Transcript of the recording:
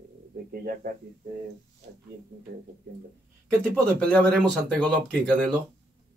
De que ya casi esté aquí el 15 de septiembre. ¿Qué tipo de pelea veremos ante Golovkin, Canelo?